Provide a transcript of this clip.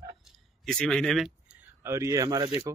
इसी महीने में। और ये हमारा देखो।